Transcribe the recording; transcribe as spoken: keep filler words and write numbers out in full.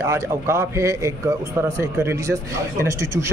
आज औकाफ है, एक उस तरह से एक रिलीजियस इंस्टीट्यूशन।